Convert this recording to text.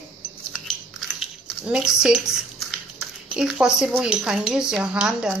Mix it. If possible, you can use your hand and